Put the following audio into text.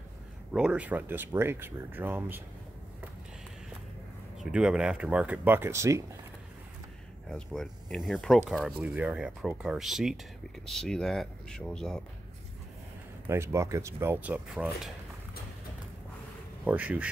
Rotors, front disc brakes, rear drums. So we do have an aftermarket bucket seat. Has what in here, Procar, I believe they are. Yeah, Procar seat. We can see that. It shows up. Nice buckets, belts up front. Horseshoe.